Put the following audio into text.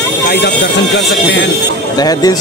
Guys आप दर्शन कर सकते हैं। तहे दिल।